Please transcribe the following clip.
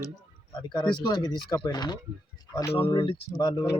అధికారుల దృష్టికి తీసుకుపోయినాము. వాళ్ళు.